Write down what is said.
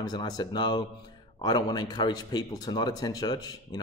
And I said, no, I don't want to encourage people to not attend church.